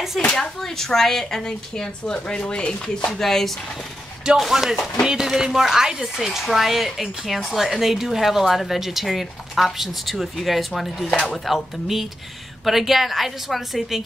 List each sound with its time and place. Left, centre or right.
0.4 s a woman's voice: centre; by 3.1 s left
3.1 s a woman's voice: centre
4.4 s speech: centre